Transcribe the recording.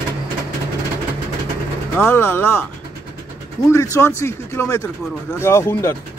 Alala. 120 Kilometer pro. Ja, 100.